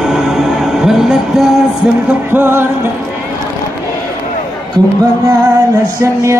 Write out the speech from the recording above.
Wat lada slem ka por nga, kumba nga la shaniah.